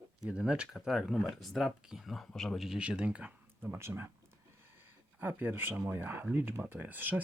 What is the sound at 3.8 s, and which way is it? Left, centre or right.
Speech, right.